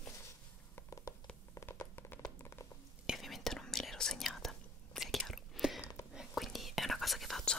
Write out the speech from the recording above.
E ovviamente non me l'ero segnata, sia chiaro. Quindi è una cosa che faccio.